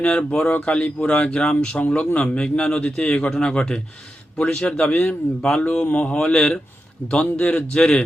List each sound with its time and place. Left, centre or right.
0.0 s a man's voice: left
7.7 s a man's voice: centre